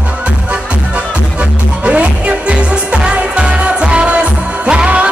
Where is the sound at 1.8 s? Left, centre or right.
Right.